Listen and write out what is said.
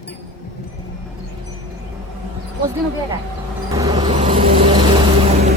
पोस्दिनु।